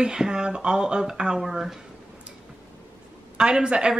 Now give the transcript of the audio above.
We have all of our items that